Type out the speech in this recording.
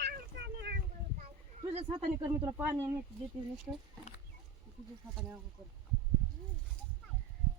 तुझ्याच हाताने कर, मी तुला पाणी देते नुसतं. तुझ्याच हाताने आंघोळ कर.